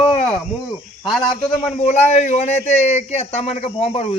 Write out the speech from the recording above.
હું હાલ આવતો તો મને બોલાવ્યો અને તે કે અત્યારે મને કે ફોર્મ ભરવું.